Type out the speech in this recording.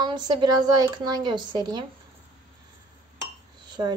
Size biraz daha yakından göstereyim. Şöyle.